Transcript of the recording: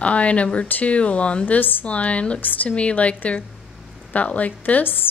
Eye number 2 along this line. Looks to me like they're about like this.